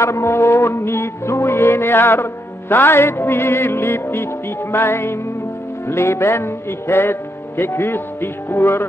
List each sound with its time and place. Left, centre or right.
0.0 s music: left
2.7 s speech: left